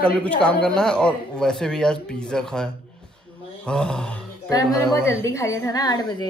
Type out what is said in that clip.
कल भी कुछ काम करना है और वैसे भी आज पिज्जा खाए। पर हमने बहुत जल्दी खा लिया था ना 8 बजे।